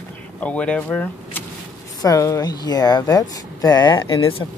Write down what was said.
or whatever. So yeah, that's that. And it's a